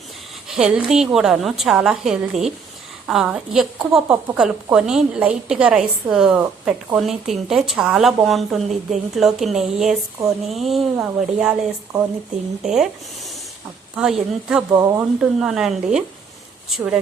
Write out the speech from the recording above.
Healthy కూడాను, చాలా healthy. ఎక్కువ పప్పు కలుపుకొని లైట్గా రైస్ పెట్టుకొని తింటే చాలా బాగుంటుంది. దీంట్లోకి నెయ్యి వేసుకొని వడియాలు వేసుకొని తింటే అబ్బా ఎంత బాగుంటుందోనండి. చూడండి.